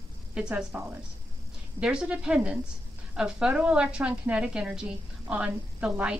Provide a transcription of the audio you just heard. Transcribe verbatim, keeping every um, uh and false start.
It's as follows. There's a dependence of photoelectron kinetic energy on the light.